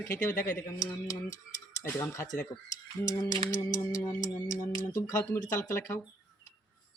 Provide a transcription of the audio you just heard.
খেতে হবে, দেখো দেখো, এই দেখো আমি খাচ্ছি, দেখো। তুমি খাও, তুমি একটু চালাক চালাক খাও।